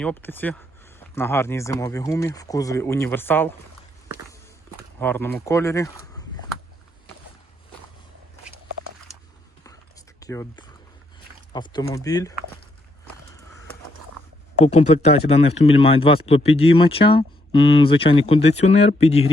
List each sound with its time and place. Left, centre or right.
0.0 s speech: centre
4.9 s speech: centre
10.2 s speech: centre
14.6 s speech: centre